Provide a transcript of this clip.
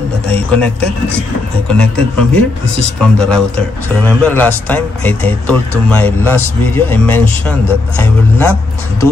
That I connected from here. This is from the router. So remember last time I told to my last video, I mentioned that I will not do